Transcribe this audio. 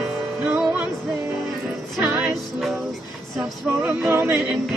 No one's there. Time slows, stops for a moment and.